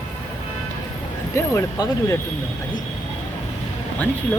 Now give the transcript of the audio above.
అంటే వాళ్ళు పగ చూడట్టుందో అది మనిషిలో.